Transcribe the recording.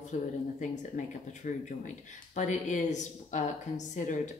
Fluid and the things that make up a true joint. But it is considered